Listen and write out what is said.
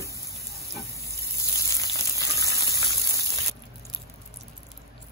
(no speech)